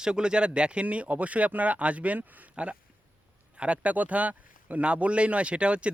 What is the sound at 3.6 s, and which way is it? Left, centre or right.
Speech, right.